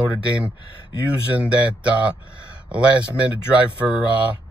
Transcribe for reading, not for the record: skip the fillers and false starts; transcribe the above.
Notre Dame using that last-minute drive for